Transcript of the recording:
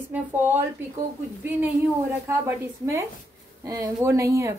इसमें fall pico कुछ भी नहीं हो रखा, बट इसमें वो नहीं है।